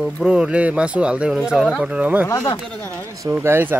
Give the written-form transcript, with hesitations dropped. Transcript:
ब्रोहरूले मासु हाल्दै हुनुहुन्छ होइन कटोरामा। So guys.